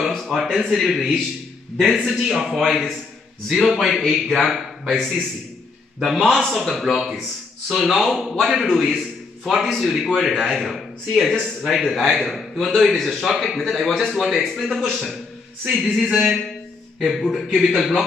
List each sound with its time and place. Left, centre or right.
0.1 s a sound: centre
0.6 s a man's voice: centre
17.6 s a man's voice: centre